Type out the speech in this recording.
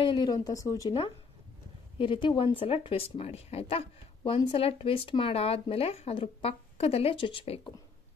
ಕೈಯಲ್ಲಿರುವಂಥ ಸೂಜಿನ ಈ ರೀತಿ ಒಂದ್ಸಲ ಟ್ವಿಸ್ಟ್ ಮಾಡಿ, ಆಯಿತಾ? ಒಂದ್ಸಲ ಟ್ವಿಸ್ಟ್ ಮಾಡಾದಮೇಲೆ ಅದ್ರ ಪಕ್ಕದಲ್ಲೇ ಚುಚ್ಚಬೇಕು.